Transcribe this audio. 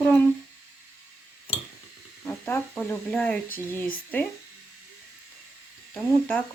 А так полюбляють їсти. Тому так.